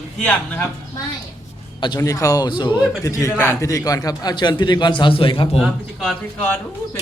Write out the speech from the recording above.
เที่ยงนะครับ ไม่ เอาช่วงนี้เข้าสู่พิธีการพิธีกรครับเอาเชิญพิธีกรสาวสวยครับผม พิธีกรอู้เป็น